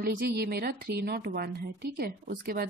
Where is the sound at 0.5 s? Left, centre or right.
Right.